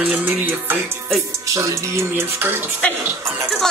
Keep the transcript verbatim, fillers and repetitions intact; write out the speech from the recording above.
In the media fake. Hey, shut it D M me, I'm straight. Hey, just